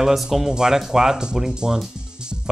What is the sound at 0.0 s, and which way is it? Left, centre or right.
Speech, centre.